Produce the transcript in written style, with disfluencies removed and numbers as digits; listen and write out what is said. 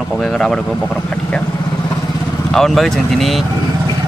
Kok rubber bokhorok phatikha. Aboni bagwi chwng tini.